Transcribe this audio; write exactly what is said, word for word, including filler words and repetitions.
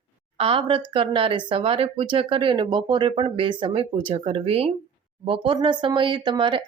આ વ્રત કરનારે સવારે પૂજા કરવી અને બપોરે પણ બે સમય પૂજા કરવી. બપોરના સમયે તમારે.